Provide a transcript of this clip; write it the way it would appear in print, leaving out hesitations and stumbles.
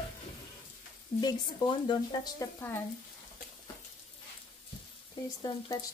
Big spoon, don't touch the pan. Please don't touch.